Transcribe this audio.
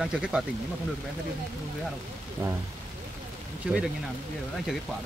Đang chờ kết quả tỉnh, nếu mà không được thì em sẽ đưa xuống dưới Hà Nội. À. Chưa biết được như nào, bây giờ đang chờ kết quả.